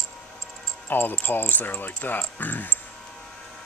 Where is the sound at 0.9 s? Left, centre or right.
Left.